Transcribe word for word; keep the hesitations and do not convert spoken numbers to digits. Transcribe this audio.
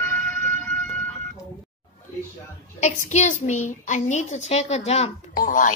Excuse me, I need to take a dump. Alright.